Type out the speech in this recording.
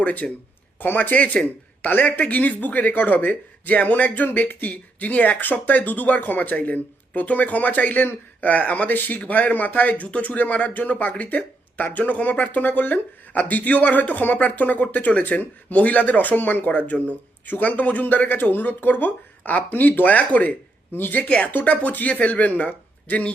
করেছেন, ক্ষমা চেয়েছেন, তাহলে একটা গিনিস বুকে রেকর্ড হবে যে এমন একজন ব্যক্তি যিনি এক সপ্তাহে দুবার ক্ষমা চাইলেন। প্রথমে ক্ষমা চাইলেন আমাদের শিখ ভাইয়ের মাথায় জুতো ছুঁড়ে মারার জন্য পাগড়িতে, তার জন্য ক্ষমা প্রার্থনা করলেন, আর দ্বিতীয়বার হয়তো ক্ষমা প্রার্থনা করতে চলেছেন মহিলাদের অসম্মান করার জন্য। সুকান্ত মজুমদারের কাছে অনুরোধ করব, আপনি দয়া করে নিজেকে এতটা পচিয়ে ফেলবেন না যে।